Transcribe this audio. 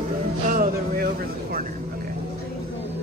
Oh, they're way over in the corner. Okay.